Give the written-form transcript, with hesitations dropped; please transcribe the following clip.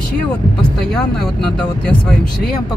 Вообще вот постоянно вот надо, вот я своим швеям.